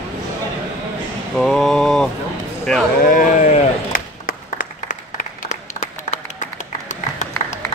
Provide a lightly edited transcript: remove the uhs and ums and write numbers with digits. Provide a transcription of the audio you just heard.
Oh, yeah. Yeah.